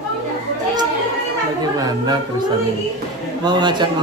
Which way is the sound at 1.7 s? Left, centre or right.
Centre.